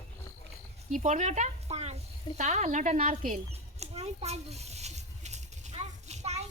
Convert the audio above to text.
কি পড়বে ওটা? তাল। তাল না, ওটা নারকেল। তাল। তাল।